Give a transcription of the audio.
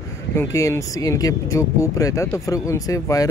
क्योंकि इनके जो पूप रहता है तो फिर उनसे वायरस।